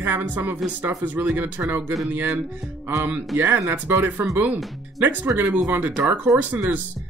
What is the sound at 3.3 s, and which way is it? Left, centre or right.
Speech, right.